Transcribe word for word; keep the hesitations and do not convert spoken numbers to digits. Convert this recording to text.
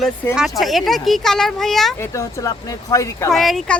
আচ্ছা, এটা কি কালার ভাইয়া? এটা হচ্ছে আপনার খয়েরি কালার। খয়েরি।